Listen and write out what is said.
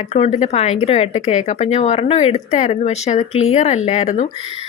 ബാക്ക്ഗ്രൗണ്ടിൽ ഭയങ്കരമായിട്ട് കേൾക്കാം. അപ്പം ഞാൻ ഒരെണ്ണം എടുത്തായിരുന്നു, പക്ഷേ അത് ക്ലിയർ അല്ലായിരുന്നു.